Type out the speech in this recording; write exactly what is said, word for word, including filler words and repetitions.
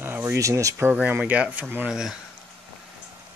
Uh, we're using this program we got from one of the